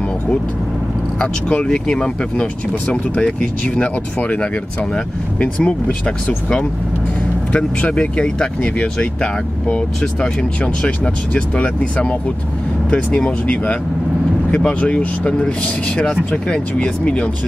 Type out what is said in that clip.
Samochód, aczkolwiek nie mam pewności, bo są tutaj jakieś dziwne otwory nawiercone, więc mógł być taksówką. W ten przebieg ja i tak nie wierzę, i tak, bo 386 na 30-letni samochód to jest niemożliwe. Chyba że już ten licznik się raz przekręcił i jest 1 300 000.